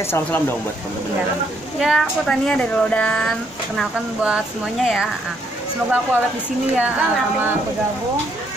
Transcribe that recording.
Salam-salam dong buat teman-teman. Ya, aku Tania dari Lodan. Kenalkan buat semuanya ya. Semoga aku awet di sini ya, sama bergabung.